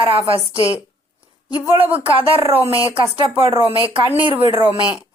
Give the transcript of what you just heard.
First? இவ்வளவு கதறோமே, கஷ்டப்படுறோமே, கண்ணீர் விடுறோமே.